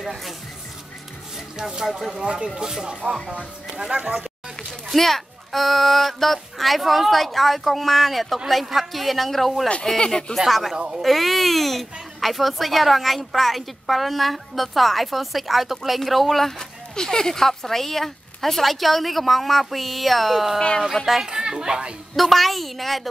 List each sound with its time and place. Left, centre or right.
1.6 s speech: centre
4.9 s speech: centre
9.9 s speech: left
10.3 s speech: centre
21.3 s speech: centre
22.1 s speech: centre